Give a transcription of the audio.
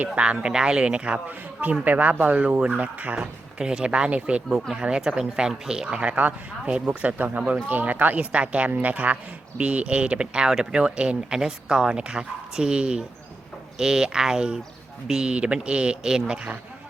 ติดตามกันได้เลยนะครับ พิมพ์ไปว่าบอลลูนนะคะกระเทยไทยบ้านใน Facebook นะคะไม่ว่าจะเป็นแฟนเพจนะคะ แล้วก็ Facebook ส่วนตัวของน้องบอลลูนเอง แล้วก็ Instagram นะคะ ballon_ นะคะ taibaan นะคะ